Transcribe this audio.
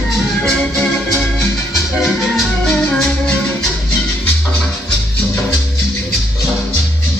(no speech)